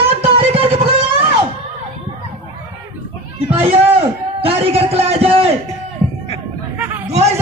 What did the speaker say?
कारीगर के पकड़ लाओ। सिपाहियों, कारीगर के लाया जाए।